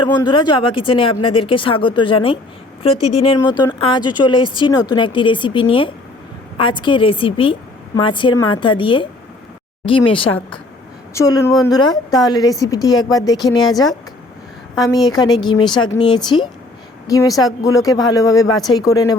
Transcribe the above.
বন্ধুরা, জবা কিচেনে আপনাদেরকে স্বাগত জানাই। প্রতিদিনের মতন আজও চলে এসেছি নতুন একটি রেসিপি নিয়ে। আজকের রেসিপি মাছের মাথা দিয়ে গিমে শাক। চলুন বন্ধুরা, তাহলে রেসিপিটি একবার দেখে নেওয়া যাক। আমি এখানে গিমে শাক নিয়েছি। গিমে শাকগুলোকে ভালোভাবে বাছাই করে নেব।